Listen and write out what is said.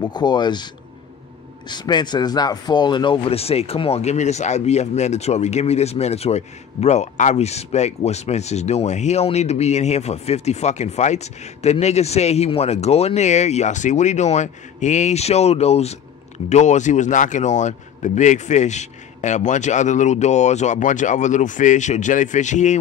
Because Spencer is not falling over to say, come on, give me this IBF mandatory. Give me this mandatory. Bro, I respect what Spencer's doing. He don't need to be in here for 50 fucking fights. The nigga said he want to go in there. Y'all see what he doing. He ain't showed those doors he was knocking on, the big fish, and a bunch of other little doors or a bunch of other little fish or jellyfish. He ain't.